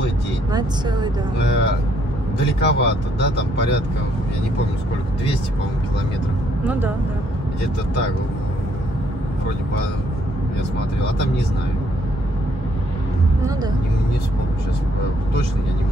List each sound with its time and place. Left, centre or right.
0.5 s speech: centre
1.4 s speech: left
6.6 s speech: centre